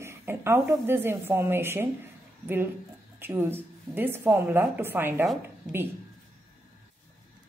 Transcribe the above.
And out of this information, we'll choose this formula to find out B.